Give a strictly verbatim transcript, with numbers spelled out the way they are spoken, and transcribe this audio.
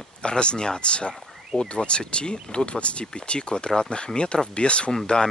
Разнятся от двадцати до двадцати пяти квадратных метров без фундамента.